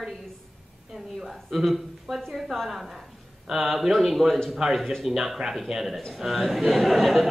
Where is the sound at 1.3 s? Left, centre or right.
Centre.